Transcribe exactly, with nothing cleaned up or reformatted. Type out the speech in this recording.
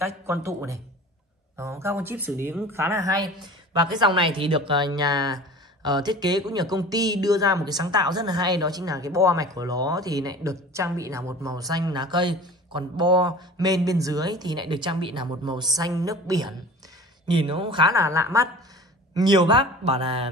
Các con tụ này. Đó, các con chip xử lý cũng khá là hay. Và cái dòng này thì được nhà uh, thiết kế cũng như công ty đưa ra một cái sáng tạo rất là hay, đó chính là cái bo mạch của nó thì lại được trang bị là một màu xanh lá cây, còn bo main bên dưới thì lại được trang bị là một màu xanh nước biển. Nhìn nó cũng khá là lạ mắt. Nhiều bác bảo là.